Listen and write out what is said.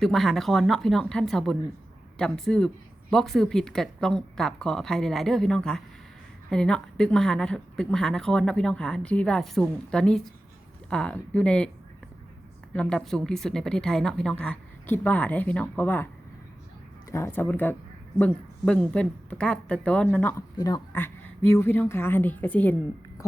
ตึกมหานครเนาะพี่น้องท่านสาวบุญจำชื่อบอกชื่อผิดก็ต้องกราบขออภัยหลายๆเด้อพี่น้องค่ะ อันนี้เนาะตึกมหานครเนาะพี่น้องค่ะที่ว่าสูงตอนนี้ อยู่ใน ลำดับสูงที่สุดในประเทศไทยเนาะพี่น้องค่ะคิดว่าได้พี่น้องเพราะว่า สาวบุญก็เบิ่งเพิ่นประกาศแต่ตอนนั้นเนาะพี่น้องอ่ะวิวพี่น้องค่ะหันดิก็สิเห็น